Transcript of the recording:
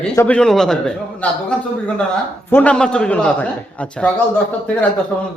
24 ঘন্টা খোলা থাকবে? না, দোকান 24 ঘন্টা না। ফোন নাম্বার 24 ঘন্টা খোলা থাকবে। আচ্ছা। সকাল 10টা থেকে রাত 10টা পর্যন্ত।